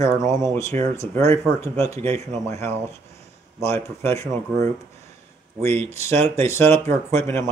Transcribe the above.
Paranormal was here. It's the very first investigation on my house by a professional group. They set up their equipment in my